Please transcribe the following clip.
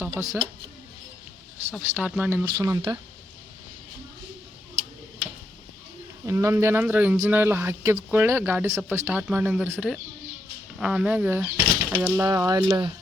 ವಾಪಸ್ ಸ್ವಲ್ಪ ಸ್ಟಾರ್ಟ್ ಮಾಡಿ ನಿಂದ್ರಸೋಣಂತ. ಇನ್ನೊಂದು ಏನಂದ್ರೆ, ಇಂಜಿನ್ ಆಯಿಲ್ ಹಾಕಿದ ಕೂಡಲೇ ಗಾಡಿ ಸ್ವಲ್ಪ ಸ್ಟಾರ್ಟ್ ಮಾಡಿ ನಿಂದ್ರಿಸ್ರಿ. ಆಮ್ಯಾಗ ಅದೆಲ್ಲ ಆಯಿಲ್.